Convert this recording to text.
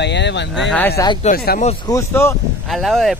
Bahía de Banderas. Ajá, exacto, estamos justo al lado de